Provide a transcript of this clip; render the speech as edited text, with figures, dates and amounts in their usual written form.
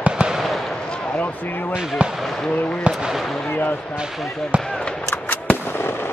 I don't see any lasers. That's really weird because nobody has past 10 seconds.